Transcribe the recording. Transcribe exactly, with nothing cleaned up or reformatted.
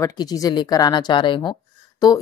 की चीजें लेकर आना चाह रहे हों तो।